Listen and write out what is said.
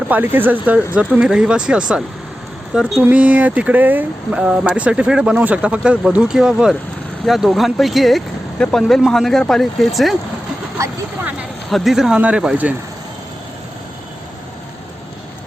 पालिकेचं जर तुम्ही रहिवासी असाल तर तुम्ही तिकडे मॅरेज सर्टिफिकेट बनवू शकता. फक्त वधू किंवा वर या दोघांपैकी एक हे पनवेल महानगरपालिकेचे हद्दीत राहणार. हद्दीत राहणारे पाहिजे.